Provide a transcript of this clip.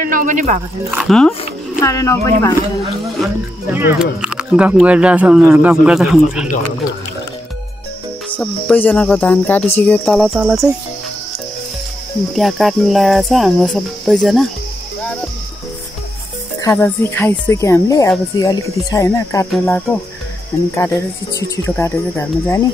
9 पनि भएको छैन। 9:30 पनि भएको छैन। गफ गरिरहेछ उनीहरू, गफ गर्दा खान्छ। सबैजनाको धान काटिसक्यो तल तल चाहिँ त्यहाँ काट्नु लागेको छ हाम्रो सबैजना। खाजा चाहिँ खाइसक्यो हामीले, अब चाहिँ अलिकति छ होइन काट्नु लागेको, अनि काटेर चाहिँ छिटो छिटो काटेर चाहिँ घरमा जाने।